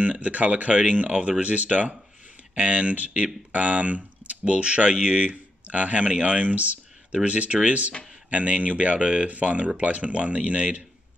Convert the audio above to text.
The color coding of the resistor, and it will show you how many ohms the resistor is, and then you'll be able to find the replacement one that you need.